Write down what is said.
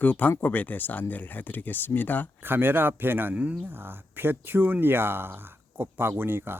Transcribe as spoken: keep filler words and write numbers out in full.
그 방법에 대해서 안내를 해드리겠습니다. 카메라 앞에는 아, 페튜니아 꽃바구니가